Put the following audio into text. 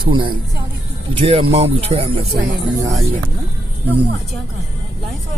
ထုနိုင်ဒီထဲကမောင်းပြီးထွက်ရမယ်ဆိုရင်အများကြီးပဲ။ လုံးဝအကျန်းခံလိုင်းဆွဲ။